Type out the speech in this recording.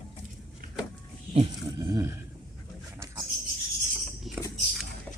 นะครับ